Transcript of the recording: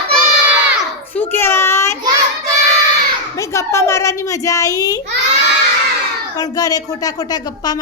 શું કહેવાય ભાઈ? ગપ્પા મારવાની મજા આવી? પણ ઘરે ખોટા ખોટા ગપ્પા.